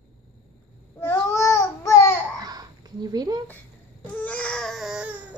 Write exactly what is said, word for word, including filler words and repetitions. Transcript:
Can you read it? No.